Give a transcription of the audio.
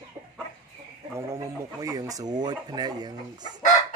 បងប្អូនមុខមួយរៀងស្រួចភ្នែករៀង។